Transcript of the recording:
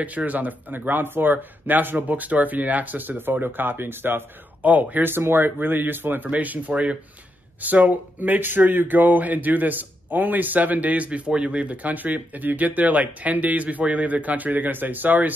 Pictures on the ground floor, National Bookstore if you need access to the photocopying stuff. Oh, here's some more really useful information for you. So make sure you go and do this only 7 days before you leave the country. If you get there like 10 days before you leave the country, they're gonna say, sorry,